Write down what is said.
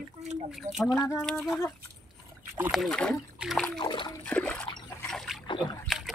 Tama na, na, na, na.